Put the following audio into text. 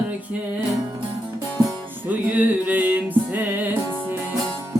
Şu yüreğim sensiz.